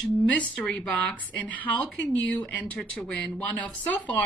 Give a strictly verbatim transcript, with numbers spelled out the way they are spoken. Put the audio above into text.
Mystery box, and how can you enter to win one of, so far,